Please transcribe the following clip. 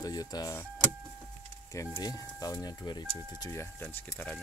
Toyota Camry tahunnya 2007 ya, dan sekitarannya.